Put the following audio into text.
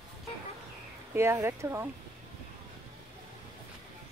Yeah, restaurant.